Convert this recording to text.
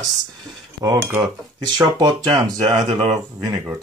Oh God, these shop-bought jams, they add a lot of vinegar.